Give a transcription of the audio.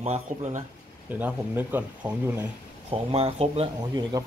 มาครบแล้วนะ เดี๋ยวนะผมนึกก่อนของอยู่ไหน ของมาครบแล้วอ๋ออยู่ในกระ